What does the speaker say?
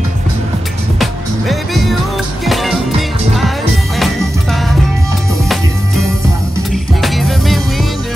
Baby, you give me ice and fire. You're giving me wind.